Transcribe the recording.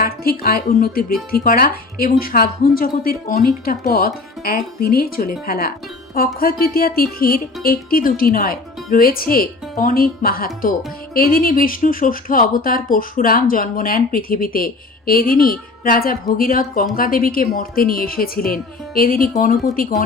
আর্থিক আয় উন্নতি বৃদ্ধি করা এবং সাধন জগতের অনেকটা পথ একদিনে চলে ফেলা। অক্ষয় তৃতীয়া তিথির একটি দুটি নয়, রয়েছে অনেক মাহাত্ম্য। এদিনই বিষ্ণু ষষ্ঠ অবতার পরশুরাম জন্ম নেন পৃথিবীতে। এদিনই রাজা ভগীরথ গঙ্গাদেবীকে মর্তে নিয়ে এসেছিলেন। এদিনই গণপতি।